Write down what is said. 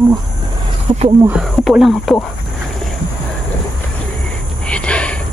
Upo mo. Upo lang, upo. Ayan.